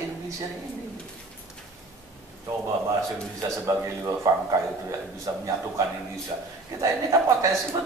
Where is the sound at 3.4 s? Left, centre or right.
Right.